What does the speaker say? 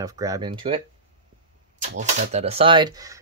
Of grab into it. We'll set that aside.